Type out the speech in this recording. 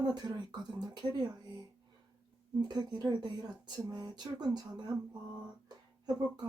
하나 들어있거든요, 캐리어에. 임테기를 내일 아침에 출근 전에 한번 해볼까.